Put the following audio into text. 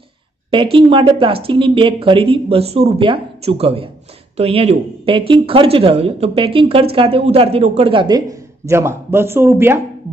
Packing માટે પ્લાસ્ટિકની bag ખરીદી, 200 રૂપિયા ચૂકવ્યા. તો અહીંયા જુઓ, પેકિંગ ખર્ચ થયો છે, તો પેકિંગ ખર્ચ ખાતે ઉધારથી રોકડ ખાતે જમા, 200 રૂપિયા.